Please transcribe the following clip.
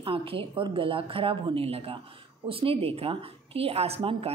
आंखें और गला खराब होने लगा। उसने देखा कि आसमान का।